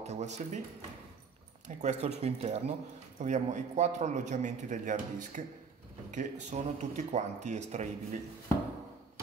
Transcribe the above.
USB e questo è il suo interno. Troviamo i quattro alloggiamenti degli hard disk che sono tutti quanti estraibili.